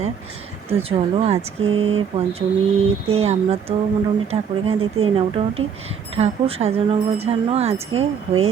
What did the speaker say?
তো চলো, আজকে পঞ্চমীতে আমরা তো মোটামুটি ঠাকুর এখানে দেখতে যাই না, মোটামুটি ঠাকুর সাজানো গোছানো আজকে হয়ে।